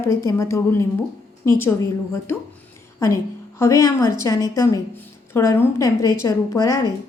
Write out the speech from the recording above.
આપણે તેમાં થોડું લીંબુ નીચોવેલું હતું. અને હવે આ મરચાંને તમે થોડા રૂમ ટેમ્પરેચર ઉપર આવે.